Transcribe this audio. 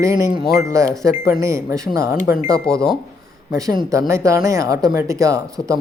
Cleaning மோடில் set பண்ணி மெஷினை ஆன் பண்ணிட்டா போதும். மெஷின் தன்னைத்தானே ஆட்டோமேட்டிக்காக சுத்தம்.